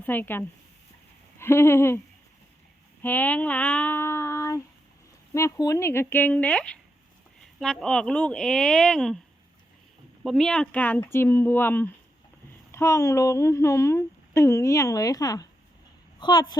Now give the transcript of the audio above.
ใส่กัน แพงหลาย แม่คุณนี่ก็เก่งเด้ ลักออกลูกเอง บ่มีอาการจิมบวม ท้องลงนมตึงอหย่างเลยค่ะ คลอด